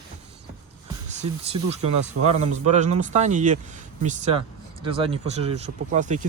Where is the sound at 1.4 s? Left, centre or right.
Centre.